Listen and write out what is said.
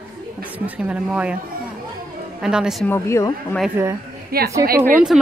Dat is misschien wel een mooie. En dan is ze mobiel, om even de cirkel rond te